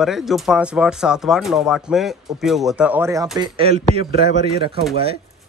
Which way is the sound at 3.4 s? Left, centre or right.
Right.